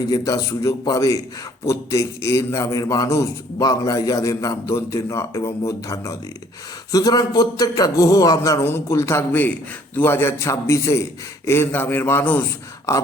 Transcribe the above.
জেতার সুযোগ পাবে প্রত্যেক এর নামের মানুষ বাংলায় যাদের নাম দন্তের ন এবং মধ্যাহ্ন দিয়ে। সুতরাং প্রত্যেকটা গ্রহ আপনার অনুকূল থাকবে 2026-এ। এর নামের মানুষ।